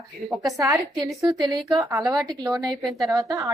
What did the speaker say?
ఒకసారి తెలుసు తెలియక అలవాటుకి లోనైపోయిన తర్వాత.